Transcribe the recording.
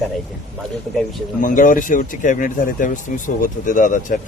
करायच्या. माझा तर काही विषय नाही. मंगळवारी शेवटची कॅबिनेट झाली, त्यावेळेस तुम्ही सोबत होते दादाच्या.